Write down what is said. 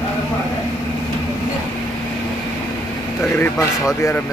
तकरीबन सऊदी अरब में।